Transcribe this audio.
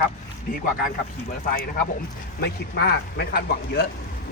ครับดีกว่าการขับขี่มอเตอร์ไซค์นะครับผมไม่คิดมากไม่คาดหวังเยอะ